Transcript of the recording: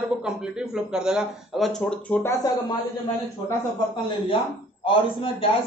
को completely fill up कर देगा। अगर छोटा सा, अगर मान लीजिए मैंने छोटा सा बर्तन ले लिया और इसमें गैस।